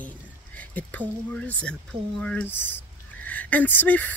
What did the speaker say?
It pours and pours, and swift.